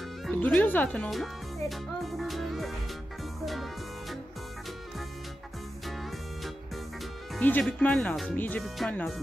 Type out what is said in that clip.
Duruyor zaten oğlum. Evet, ama bunu böyle yukarı bak. İyice bükmen lazım. İyice bükmen lazım.